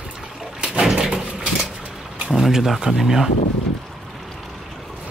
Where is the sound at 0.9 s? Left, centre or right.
Centre.